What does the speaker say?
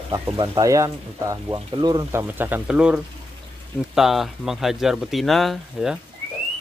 Entah pembantaian, entah buang telur, entah mecahkan telur, entah menghajar betina ya.